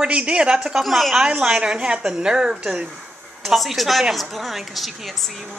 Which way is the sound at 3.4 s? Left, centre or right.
Centre.